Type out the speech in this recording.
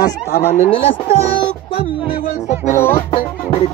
Estaban en el estado cuando llegó el sopilote.